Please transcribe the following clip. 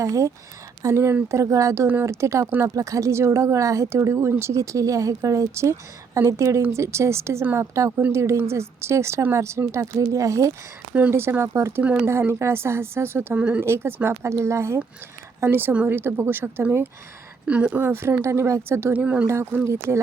आहे. आणि नंतर गळा 2वरती टाकून आपला खाली जेवढा गळा आहे तेवढी उंची घेतलेली आहे गळ्याची आणि 1.5 इंच चेस्टचं माप टाकून 1.5 इंचची एक्स्ट्रा मार्जिन टाकलेली आहे. मोंढेच्या मापावरती मोंढा आणि गळा 6-6 होता म्हणून एकच माप आलेला आहे. आणि समोर इथं बघू शकता मी फ्रंट आणि बॅकचा दोन्ही मोंढा आखून घेतलेला.